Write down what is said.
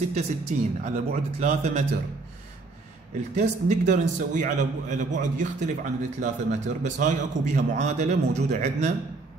66 على بعد 3 متر. ال test نقدر نسويه على بعد يختلف عن ال 3 متر، بس هاي اكو بيها معادلة موجودة عندنا.